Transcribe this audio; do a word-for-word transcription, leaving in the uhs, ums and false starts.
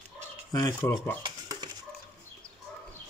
Eccolo qua.